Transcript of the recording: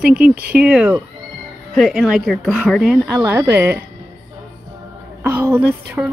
Stinking cute. Put it in like your garden. I love it. Oh, this turtle.